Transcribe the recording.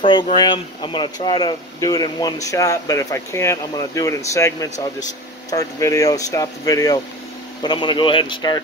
Program. I'm going to try to do it in one shot, but if I can't, I'm going to do it in segments. I'll just start the video, stop the video, but I'm going to go ahead and start.